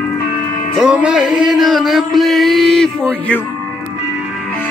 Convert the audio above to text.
Throw my hand on a blade for you.